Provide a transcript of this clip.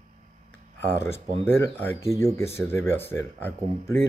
A responder a aquello que se debe hacer, a cumplir.